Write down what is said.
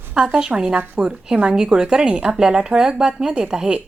आकाशवाणी नागपूर, हेमांगी कुलकर्णी आपल्याला ठळक बातम्या देत आहे.